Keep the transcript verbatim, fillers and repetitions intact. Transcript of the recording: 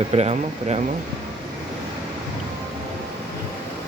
Прямо, прямо.